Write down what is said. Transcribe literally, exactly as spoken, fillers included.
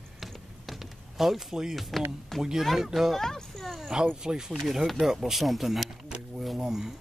Hopefully, if um, we get hooked up, hopefully if we get hooked up with something, we will um.